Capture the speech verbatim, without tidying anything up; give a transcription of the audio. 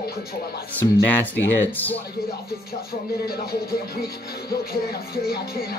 Some nasty hits.